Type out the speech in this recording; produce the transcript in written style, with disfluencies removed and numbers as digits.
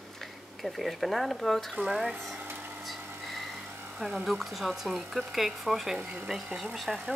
Ik heb eerst bananenbrood gemaakt. Maar dan doe ik dus altijd in die cupcake voor. Ik weet niet of je het een beetje kan zien, maar het staat heel